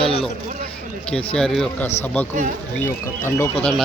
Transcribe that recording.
కేసీఆర్ యొక్క సభకు ఈ యొక్క తండోపతండ.